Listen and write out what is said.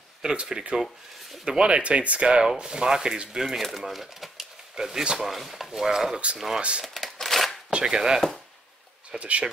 It looks pretty cool. The 1/18 scale market is booming at the moment. But this one, wow, that looks nice. Check out that. So that's a Chevy.